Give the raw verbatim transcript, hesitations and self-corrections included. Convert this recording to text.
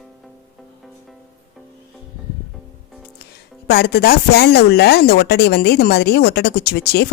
இப்போ அடுத்ததாக ஃபேனில் உள்ள இந்த ஒட்டடையை வந்து இந்த மாதிரி ஒட்டடை குச்சி வச்சு.